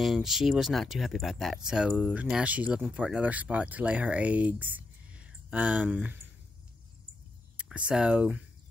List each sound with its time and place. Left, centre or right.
0.0 s speech: centre
7.5 s speech: centre